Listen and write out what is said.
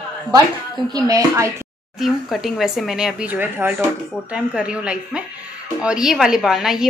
But क्योंकि मैं आई थी हूँ कटिंग, वैसे मैंने अभी जो है थर्ड और फोर्थ टाइम कर रही हूँ लाइफ में। और ये वाले बाल ना, ये